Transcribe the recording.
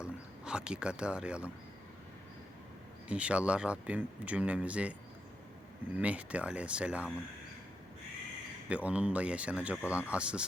Hakikati arayalım. İnşallah Rabbim cümlemizi Mehdi Aleyhisselam'ın ve onunla yaşanacak olan asr-ı